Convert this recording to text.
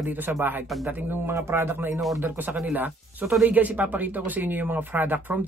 Dito sa bahay pagdating ng mga product na in-order ko sa kanila. So today guys, ipapakita ko sa inyo yung mga product from